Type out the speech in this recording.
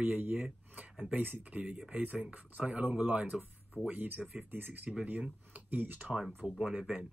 A year, and basically they get paid something along the lines of 40 to 50, 60 million each time for one event.